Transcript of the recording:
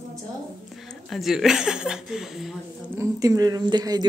हजुर, तिम्रो रुम देखाइदियो।